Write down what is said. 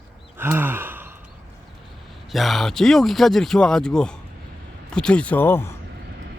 하, 야, 어째 여기까지 이렇게 와가지고 붙어 있어.